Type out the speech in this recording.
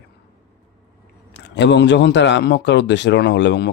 এবং যখন তারা মক্কার উদ্দেশ্যে রওনা হলো এবং